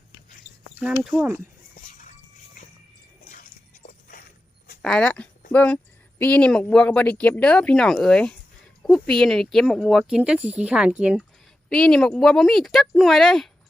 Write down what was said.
น้ำท่วม ตายละเบิ่งปีนี้หมกบัวก็บ่ได้เก็บเด้อพี่น้องเอ๋ย คู่ปีนี่ได้เก็บหมกบัวกินจนสิขี้ขานกิน ปีนี้หมกบัวบ่มีจักหน่วยเลย